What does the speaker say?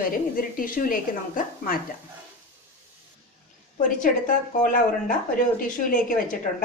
വരും. ഇതൊരു ടിഷ്യൂവിലേക്ക് നമുക്ക് മാറ്റാം. പൊരിച്ചെടുത്ത കോല ഉരുണ്ട ഒരു ടിഷ്യൂവിലേക്ക് വെച്ചിട്ടുണ്ട്.